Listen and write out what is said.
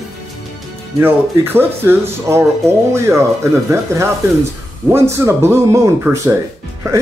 You know, eclipses are only an event that happens once in a blue moon per se, right?